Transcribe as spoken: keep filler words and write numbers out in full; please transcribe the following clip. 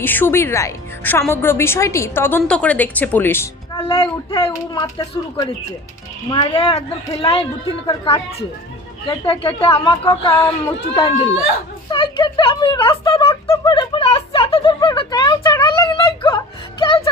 সুবীর রায়। সমগ্র বিষয়টি তদন্ত করে দেখছে পুলিশ। সকালে উঠে ও মারতে শুরু করেছে, মারে একদম ফেলাই বুটিন করে কাটছে, কেটে কেটে আমাকেও চুটাই দিল। তাই কেটে আমি রাস্তায় রক্ত পড়ে পড়ে আসছে, এতদূর পড়ে কেউ ছাড়ালে নাই গো, কেউ।